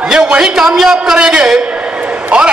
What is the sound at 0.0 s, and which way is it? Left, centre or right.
A man's voice, centre.